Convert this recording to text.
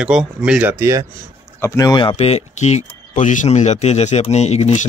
को मिल जाती है। अपने को यहाँ पे की पोजीशन मिल जाती है, जैसे अपनी इग्निशन।